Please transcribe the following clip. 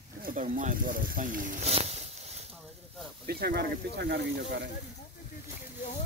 او تک میں تہاݙا سائیں ہاں۔ پچھاں کر کے، پچھاں کر کے جو کرے۔